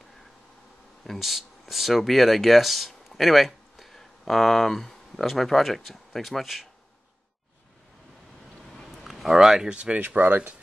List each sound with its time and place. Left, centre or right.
1.0 s speech: centre
8.9 s a sound: centre
9.7 s speech: right
9.9 s speech: right